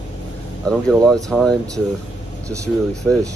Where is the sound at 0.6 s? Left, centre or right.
Centre.